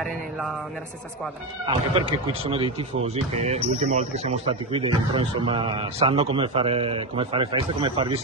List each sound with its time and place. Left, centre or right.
1.7 s speech: right